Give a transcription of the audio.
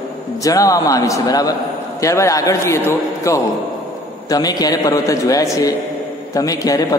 જણાવવામાં આવી છે, બરાબર? ત્યારબાદ આગળ જોઈએ તો કહો, તમે ક્યારે પર્વતો જોયા છે? તમે ક્યારે